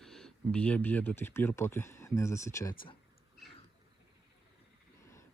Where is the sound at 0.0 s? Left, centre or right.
Centre.